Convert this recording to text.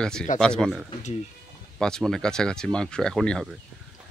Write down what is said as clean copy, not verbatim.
5 মনের। জি। 5 মনের কাছাকাছি মাংস এখনই হবে।